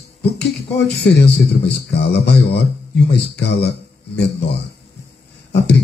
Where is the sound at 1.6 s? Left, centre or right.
Left.